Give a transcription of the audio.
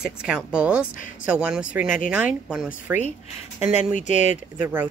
6-count bowls. So one was $3.99, one was free. And then we did the